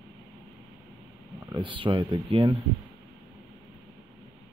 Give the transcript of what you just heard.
Let's try it again.